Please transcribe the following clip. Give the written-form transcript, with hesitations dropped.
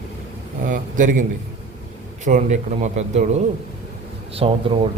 జరిగింది. చూడండి, ఇక్కడ మా పెద్దోడు సముద్రం ఒడ్డు.